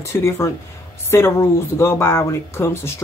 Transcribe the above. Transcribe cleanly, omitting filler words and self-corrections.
Two different set of rules to go by when it comes to